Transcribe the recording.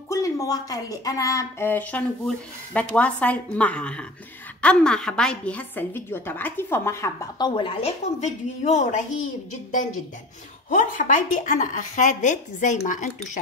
كل المواقع اللي أنا شلون نقول بتواصل معاها. اما حبايبي هسه الفيديو تبعتي فما حابة أطول عليكم، فيديو رهيب جدا جدا. هون حبايبي أنا أخذت زي ما أنتم.